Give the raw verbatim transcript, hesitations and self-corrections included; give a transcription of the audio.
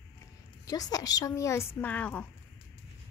Joseph, show me a smile.